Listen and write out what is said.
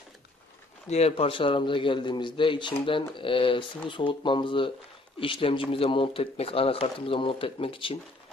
Diğer parçalarımıza geldiğimizde içinden sıvı soğutmamızı işlemcimize monte etmek, anakartımıza monte etmek için.